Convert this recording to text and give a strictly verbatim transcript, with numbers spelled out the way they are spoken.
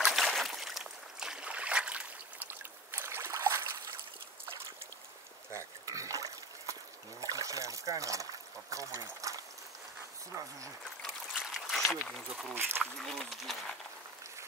Так, не выключаем камеру, попробуем сразу же еще один запрос, заброс сделать.